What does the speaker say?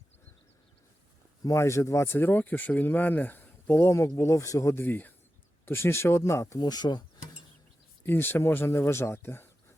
Майже 20 років, що він в мене, поломок було всього дві. Точніше одна, тому що інше можна не вважати.